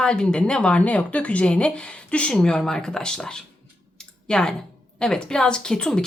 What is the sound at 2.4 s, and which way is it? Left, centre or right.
Speech, centre.